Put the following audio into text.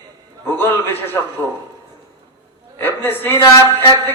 ভূগোল বিশেষজ্ঞ ইবনে সিনা একদিকে।